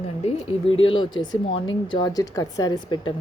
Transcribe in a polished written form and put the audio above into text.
అండి. ఈ వీడియోలో వచ్చేసి morning georgette cut saris పెట్టాను.